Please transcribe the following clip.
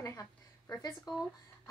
I have for physical.